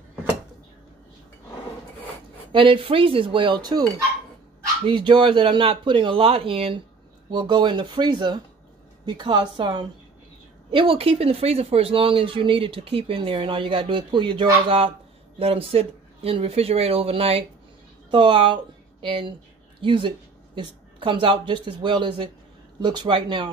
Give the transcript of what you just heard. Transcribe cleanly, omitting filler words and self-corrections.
And it freezes well too. These jars that I'm not putting a lot in will go in the freezer because it will keep in the freezer for as long as you need it to keep in there. And all you got to do is pull your jars out, let them sit in the refrigerator overnight, thaw out, and use it. It comes out just as well as it looks right now.